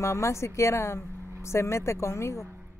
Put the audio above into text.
Mamá siquiera se mete conmigo.